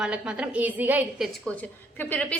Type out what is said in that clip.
వాళ్ళకి మాత్రం ఈజీగా ఇది తెచ్చుకోవచ్చు. 50 రూపీస్.